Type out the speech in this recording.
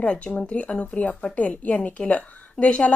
राज्यमंत्री अनुप्रिया पटेल यांनी केलं. देशाला.